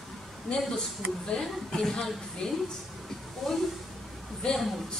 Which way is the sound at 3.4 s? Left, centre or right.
Centre.